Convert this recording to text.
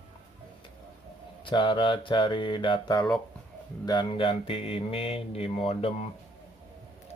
Cara cari data log dan ganti IMEI di modem.